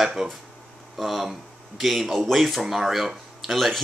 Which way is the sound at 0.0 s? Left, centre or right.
Centre.